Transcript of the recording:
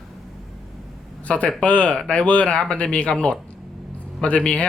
Stepper driver นะครับ มันจะมีกำหนด มันจะมีให้